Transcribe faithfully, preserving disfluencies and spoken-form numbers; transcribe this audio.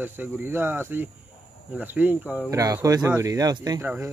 De seguridad, así, en las fincas. ¿Trabajó de seguridad usted? Y trabajé.